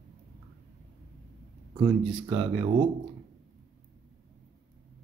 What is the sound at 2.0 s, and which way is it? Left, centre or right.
Speech, centre.